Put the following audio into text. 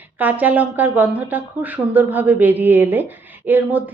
কাঁচা লঙ্কার গন্ধটা খুব সুন্দরভাবে বেরিয়ে এলে এর মধ্যে।